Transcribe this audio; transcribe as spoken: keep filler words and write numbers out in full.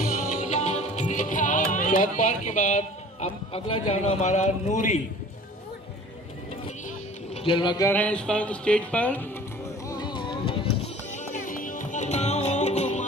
चौकबार के बाद अब अगला जाना हमारा नूरी जलवागर है इस वक्त स्टेज पर।